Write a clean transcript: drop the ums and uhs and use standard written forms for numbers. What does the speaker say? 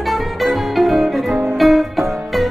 (no speech)